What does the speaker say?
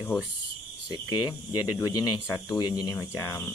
Hose. Okey, dia ada dua jenis. Satu yang jenis macam